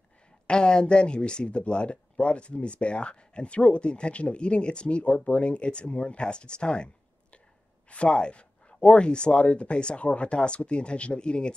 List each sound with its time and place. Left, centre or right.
0.5 s speech: left
7.9 s speech: left